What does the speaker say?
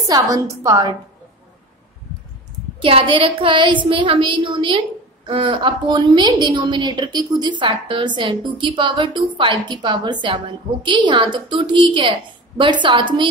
Seventh part. क्या दे रखा है इसमें हमें इन्होंने? अपॉन में डिनोमिनेटर के खुद ही फैक्टर्स हैं, 2 की पावर 2, 5 की पावर 7। ओके, यहाँ तक तो ठीक है, बट साथ में।